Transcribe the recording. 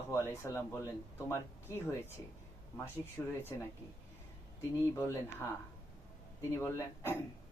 আলাইহি সাল্লাম বললেন, তোমার কি হয়েছে? মাসিক শুরু হয়েছে নাকি? তিনি বললেন, হ্যাঁ। তিনি বললেন,